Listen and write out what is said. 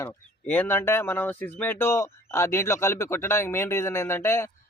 ఏంటంటే మనం సిస్మేటు దీంట్లో కలిపి కొట్టడానికి మెయిన్ రీజన్ ఏంటంటే